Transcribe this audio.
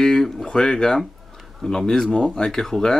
Juega, lo mismo, hay que jugar.